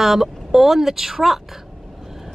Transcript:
On the truck.